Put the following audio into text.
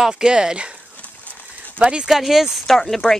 Off good. Buddy's got his starting to break.